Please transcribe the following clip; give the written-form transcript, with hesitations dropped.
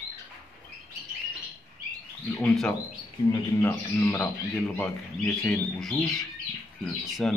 الأنثى كما قلنا النمرة ديال الباك 202 السنة.